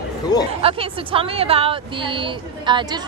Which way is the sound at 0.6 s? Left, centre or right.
Centre.